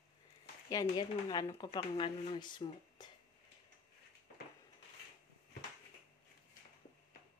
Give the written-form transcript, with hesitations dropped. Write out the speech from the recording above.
Yan, mga ano ko pang ano ng smooth.